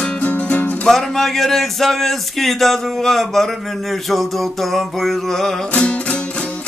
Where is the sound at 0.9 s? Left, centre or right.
Centre.